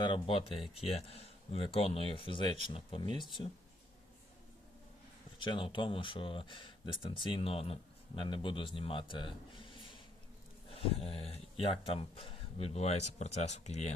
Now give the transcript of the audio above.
Роботи, які я виконую фізично по місцю. Причина в тому, що дистанційно, ну, я не буду знімати, як там відбувається процес у клієнта.